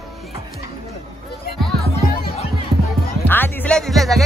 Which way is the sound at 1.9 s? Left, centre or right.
Centre.